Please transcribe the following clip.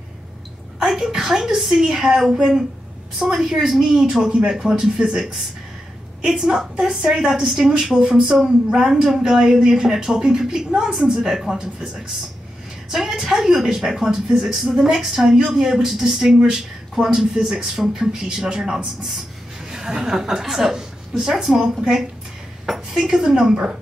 I can kind of see how when someone hears me talking about quantum physics, it's not necessarily that distinguishable from some random guy on the internet talking complete nonsense about quantum physics. So I'm going to tell you a bit about quantum physics so that the next time you'll be able to distinguish quantum physics from complete and utter nonsense. So, we'll start small, okay? Think of a number.